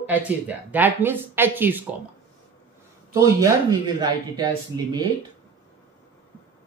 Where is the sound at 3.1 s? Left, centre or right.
Centre.